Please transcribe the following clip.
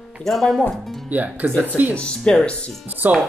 You're gonna buy more. Yeah, because it's a conspiracy. So